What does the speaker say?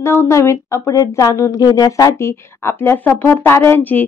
नवनवीन अपडेट जाणून घेण्यासाठी आपल्या सफर ताऱ्यांची.